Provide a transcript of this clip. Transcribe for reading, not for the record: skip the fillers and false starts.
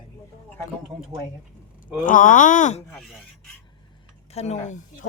ทนงทงถวยครับ อ๋อ ธนง